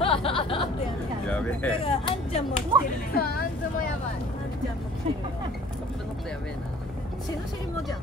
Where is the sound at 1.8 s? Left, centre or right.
Centre.